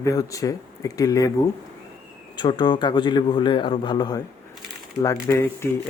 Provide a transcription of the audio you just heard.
হচ্ছে একটি লেবু, ছোট কাগজি লেবু হলে আরও ভালো হয়। লাগবে একটি।